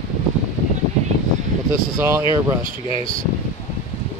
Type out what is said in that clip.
But this is all airbrushed, you guys.